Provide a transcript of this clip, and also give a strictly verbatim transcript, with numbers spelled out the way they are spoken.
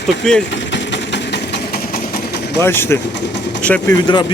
Картопель. Бачите, ще пів відра.